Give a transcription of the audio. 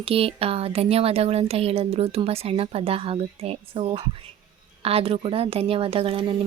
ಧನ್ಯವಾದಗಳು ಅಂತ ಹೇಳಿದ್ರು ತುಂಬ ಸಣ್ಣ ಪದ ಆಗುತ್ತೆ. ಸೊ ಆದರೂ ಕೂಡ ಧನ್ಯವಾದಗಳನ್ನು.